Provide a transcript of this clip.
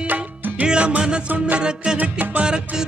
இள மனசொன்னு ரெக்க கட்டி பறக்குது.